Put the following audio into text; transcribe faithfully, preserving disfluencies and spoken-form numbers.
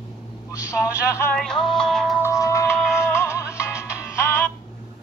O sol já raiou.